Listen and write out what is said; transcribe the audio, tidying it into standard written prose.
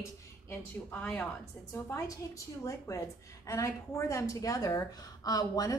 Into ions. And so if I take two liquids and I pour them together, one of